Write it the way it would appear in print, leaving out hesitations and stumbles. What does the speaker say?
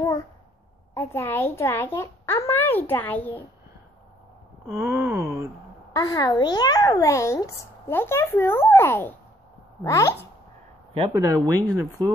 A daddy dragon, a mommy dragon. Oh. A real wings like a flew away, right? Yep, it had wings and it flew.